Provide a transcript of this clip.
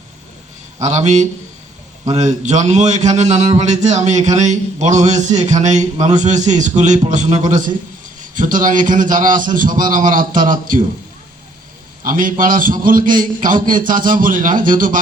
আর আমি মানে জন্ম এখানে নানার বাড়িতে, আমি এখানেই বড় হয়েছি, এখানেই মানুষ হয়েছি, স্কুলেই পড়াশোনা করেছি। সুতরাং এখানে যারা আছেন সবার আমার আত্মার আত্মীয়। আমি এই পাড়ার সকলকেই, কাউকে চাচা বলি না, যেহেতু।